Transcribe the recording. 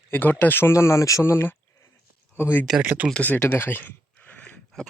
এই ঘরটা সুন্দর না, অনেক সুন্দর না? ও এই একটা তুলতেছে, এটা দেখাই।